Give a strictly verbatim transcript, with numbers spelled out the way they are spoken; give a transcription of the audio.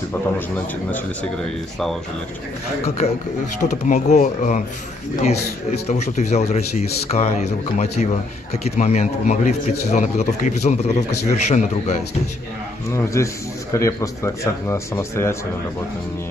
И потом уже начались игры, и стало уже легче. Как, что-то помогло э, из, из того, что ты взял из России, из СКА, из Локомотива, какие-то моменты помогли в предсезонной подготовке, или предсезонная подготовка совершенно другая здесь? Ну, здесь скорее просто акцент на самостоятельную работу, не